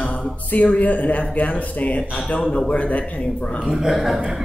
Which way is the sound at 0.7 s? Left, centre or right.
Left.